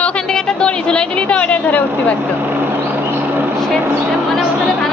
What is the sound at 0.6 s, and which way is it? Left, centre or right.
A woman's voice, centre.